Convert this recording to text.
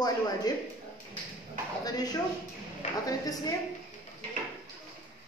الواجب. أعطيني نشوف، أعطيني تسليم.